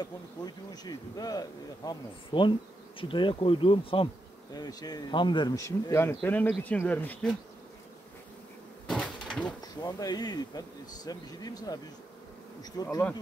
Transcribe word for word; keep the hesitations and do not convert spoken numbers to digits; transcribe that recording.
Koyduğun şeydi da e, ham mı? Son çıtaya koyduğum ham. Evet, şey, Ham vermişim. Evet. Yani denemek için vermiştim. Yok, şu anda iyi. Ben, sen bir şey diyeyim sana, biz üç dört Alan. gündür.